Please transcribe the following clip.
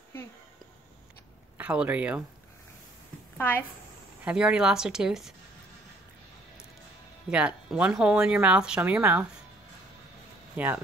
How old are you? 5. Have you already lost a tooth? You got one hole in your mouth. Show me your mouth. Yeah.